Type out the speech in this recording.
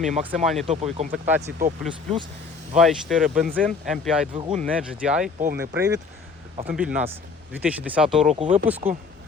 Максимальній топовій комплектації топ плюс плюс, 2,4 бензин, MPI двигун, не GDI, повний привід. Автомобіль у нас 2010 року випуску.